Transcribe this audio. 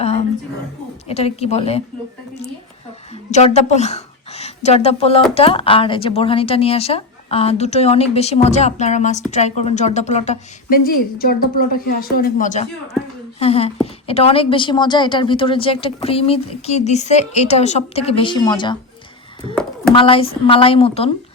এটার কি বলে, জর্দা পোলাও, জর্দা পোলাওটা আর এই যে বোরহানিটা নিয়ে আসা, দুটোই অনেক বেশি মজা। আপনারা মাস্ট ট্রাই করবেন জর্দা পোলাওটা। বেনজির, জর্দা পোলাওটা খেয়ে আসলে অনেক মজা। হ্যাঁ হ্যাঁ, এটা অনেক বেশি মজা। এটার ভিতরে যে একটা ক্রিমি কি দিছে, এটা সব থেকে বেশি মজা, মালাই মালাই মতন।